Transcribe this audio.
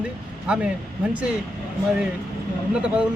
ఆమె మంచి మరి ఉన్నత పదవులు.